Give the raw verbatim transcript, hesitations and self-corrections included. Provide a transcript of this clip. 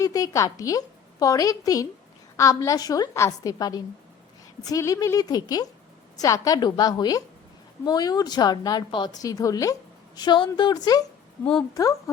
কাটিয়ে পরের দিন আমলাশোল আসতে পারেন। ঝিলিমিলি থেকে চাকাডোবা হয়ে ময়ূর ঝর্ণার পথটি ধরলে সৌন্দর্যে মুগ্ধ।